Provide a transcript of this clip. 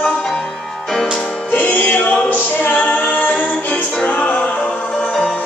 The ocean is rough.